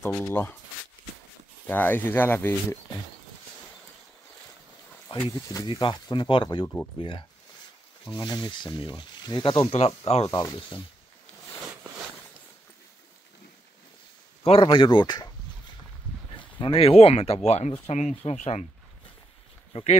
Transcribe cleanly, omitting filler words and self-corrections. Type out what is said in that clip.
Tullo. Tää ei sisällä viihy. Ai vitsi, piti kahtoa ne korvajutut vielä. Onko ne missä minua? Niin katon tuolla autotallissa. Korvajutut. No niin, huomenta vaan. En sano. No.